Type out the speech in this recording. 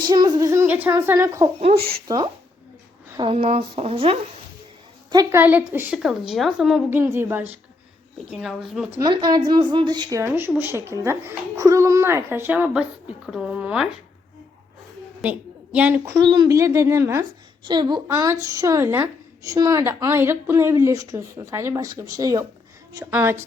Işığımız bizim geçen sene kopmuştu. Ondan sonra tekrar led ışık alacağız ama bugün değil, başka bir gün alırız muhtemelen. Ağacımızın dış görünüşü bu şekilde. Kurulumlu arkadaşlar ama basit bir kurulumu var. Yani kurulum bile denemez. Şöyle bu ağaç şöyle. Şunlar da ayrı. Bunu birleştiriyorsun sadece, başka bir şey yok. Şu ağaç.